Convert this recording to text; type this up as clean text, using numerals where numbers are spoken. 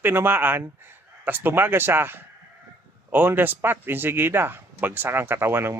Tinamaan, tas tumaga siya on the spot, insigida. Bagsak ang katawan ng